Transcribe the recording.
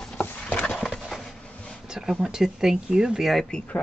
So I want to thank you, VIPCraft,